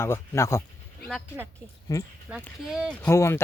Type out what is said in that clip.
નાખો. નાખી નાખી. હમ? નાખી. હું આમ.